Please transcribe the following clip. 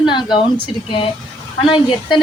நான் கவனிச்சிருக்கேன். ஆனால் எத்தனை.